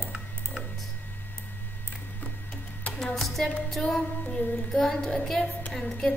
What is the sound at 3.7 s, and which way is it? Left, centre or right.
A woman's voice, centre.